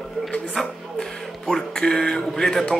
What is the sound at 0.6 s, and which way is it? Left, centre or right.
Speech, centre.